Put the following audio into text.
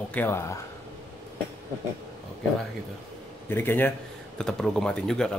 Oke lah. Oke lah gitu. Jadi kayaknya tetap perlu gue matiin juga.